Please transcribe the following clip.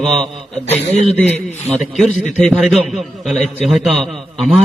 Dene jodi no dekke guri jodi thei paridong, tale ecche hoito amar.